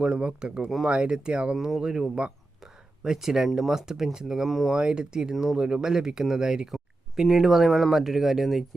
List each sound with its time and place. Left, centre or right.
0.2 s speech: right; by 4.7 s centre
4.7 s speech: centre
6.7 s speech: centre